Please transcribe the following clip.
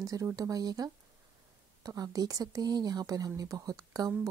ज़रूर दबाइएगा। तो आप देख सकते हैं यहाँ पर हमने बहुत कम।